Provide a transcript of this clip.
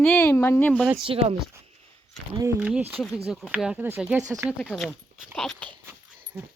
Annem bana çiçek almış. Ay çok da güzel kokuyor arkadaşlar. Gel saçına takalım. Tek.